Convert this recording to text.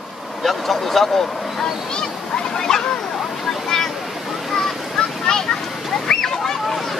យ៉ាងឆក់ទូរស័ព្ទអូន។